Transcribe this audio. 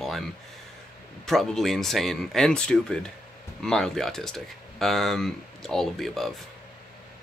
I'm probably insane and stupid, mildly autistic. All of the above.